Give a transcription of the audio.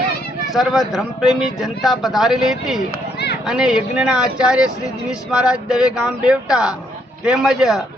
સર્વ ધર્મપ્રેમી જનતા પધારેલી હતી અને યજ્ઞના આચાર્ય શ્રી દિનેશ મહારાજ દવે ગામ બેવટા તેમજ.